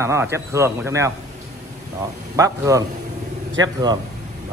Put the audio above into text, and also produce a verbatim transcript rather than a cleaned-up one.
Nó là chép thường một trăm neo. Đó, bát thường, chép thường.